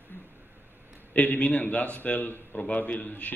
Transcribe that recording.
Eliminând astfel, probabil, și